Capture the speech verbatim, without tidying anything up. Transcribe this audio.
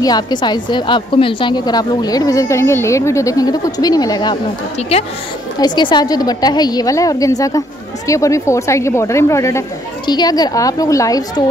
आपके साइज़ आपको मिल जाएंगे। अगर आप लोग लेट विजिट करेंगे, लेट वीडियो देखेंगे तो कुछ भी नहीं मिलेगा आप लोगों को, ठीक है। इसके साथ जो दुपट्टा है ये वाला है ऑर्गेन्जा का, इसके ऊपर भी फोर साइड के बॉर्डर एम्ब्रॉयडर्ड है, ठीक है। अगर आप लोग लाइव स्टोर।